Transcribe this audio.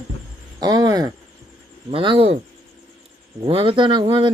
ও মামা, মামা গো, ঘুমাবে তো না ঘুমাবে?